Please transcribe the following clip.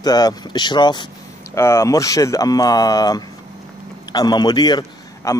إشراف مرشد أما مدير أم.